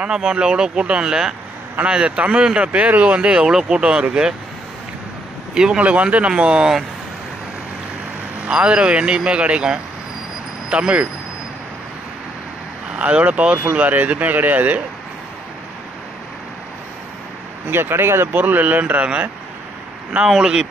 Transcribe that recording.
சரவண பவனில் கூட கூட்டம் இல்லை. ஆனால் இந்த தமிழ்ன்ற பேருக்கு வந்து எவ்வளோ கூட்டம் இருக்குது. இவங்களுக்கு வந்து நம்ம ஆதரவு என்றைக்குமே கிடைக்கும். தமிழ் அதோட பவர்ஃபுல் வேறு எதுவுமே கிடையாது. இங்கே கிடைக்காத பொருள் இல்லைன்றாங்க. நான் உங்களுக்கு.